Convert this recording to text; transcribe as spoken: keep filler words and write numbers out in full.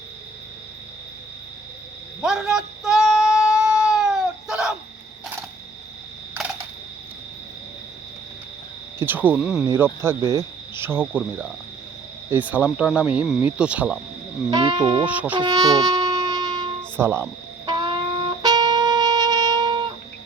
মরণোত্তর সালাম। কিছুক্ষণ নীরব থাকবে সহকর্মীরা। এই সালামটার নামই মৃত সালাম, মৃত সশস্ত্র সালাম।